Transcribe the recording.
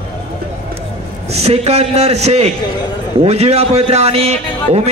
सिकंदर शेख उजव्या पवित्रा आणि.